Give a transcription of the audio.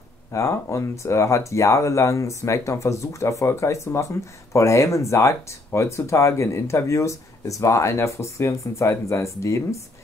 Ja, und hat jahrelang SmackDown versucht, erfolgreich zu machen. Paul Heyman sagt heutzutage in Interviews, es war eine der frustrierendsten Zeiten seines Lebens.